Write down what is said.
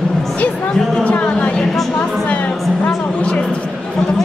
І з нами Тетяна, яка власне брала участь в.